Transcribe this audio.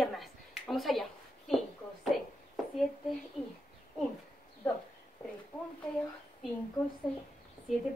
Piernas. Vamos allá. 5, 6, 7 y 1, 2, 3, punteo. 5, 6, 7.